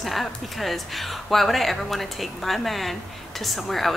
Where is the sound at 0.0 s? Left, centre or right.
Centre.